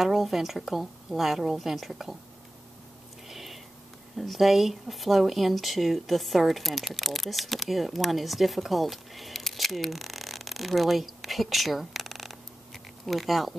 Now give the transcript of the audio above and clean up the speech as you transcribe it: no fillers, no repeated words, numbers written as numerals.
Lateral ventricle, lateral ventricle. They flow into the third ventricle. This one is difficult to really picture without